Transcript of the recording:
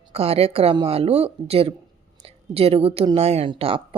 కార్యక్రమాలు జరుగుతున్నాయంట.